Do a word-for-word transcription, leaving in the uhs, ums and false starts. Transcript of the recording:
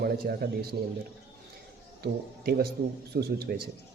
મળે છે આખા દેશની અંદર. તો તે વસ્તુ શું સૂચવે છે?